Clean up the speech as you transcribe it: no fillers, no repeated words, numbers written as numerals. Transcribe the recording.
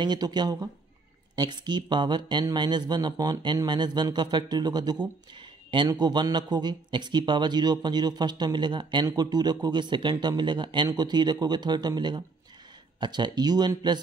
तो क्या होगा, x की power n minus one upon n minus one का फैक्टोरियल होगा। देखो n को 1 रखोगे x की power 0 upon 0 first term मिलेगा, n को 2 रखोगे सेकंड टर्म मिलेगा, n को 3 रखोगे थर्ड टर्म मिलेगा। अच्छा, un plus।